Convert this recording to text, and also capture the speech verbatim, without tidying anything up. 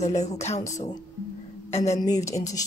The local council, and then moved into.